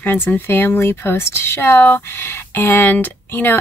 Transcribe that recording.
Friends and family post-show. And, you know,